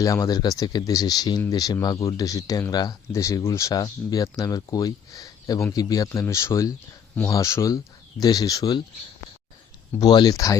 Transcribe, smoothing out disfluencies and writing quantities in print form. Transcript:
আমাদের কাছ থেকে দেশি শিং, দেশি মাগুর, দেশি ট্যাংরা, দেশি গুলশা, ভিয়েতনামের কই এবং কি ভিয়েতনামের শৈল, মহাশোল, দেশি শোল, বোয়ালি থাই।